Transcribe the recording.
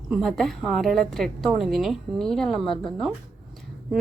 ಮತ್ತು ಆರೆಳೆ ಥ್ರೆಡ್ ತೊಗೊಂಡಿದ್ದೀನಿ. Needle number ಬಂದು.